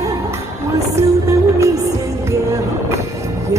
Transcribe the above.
我想到你想要。